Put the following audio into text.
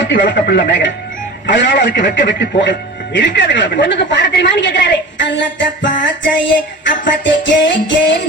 வளர்த்த பிள்ளை மேகலை, அதனால அதுக்கு வெக்க வெட்டி போகல இருக்காதுங்களா? பொண்ணுக்கு பாட தெரியுமான்னு கேக்குறாரு. Anata pacaye apa teke.